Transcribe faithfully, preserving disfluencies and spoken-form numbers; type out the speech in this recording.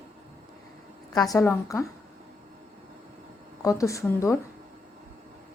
কাঁচা লঙ্কা কত সুন্দর।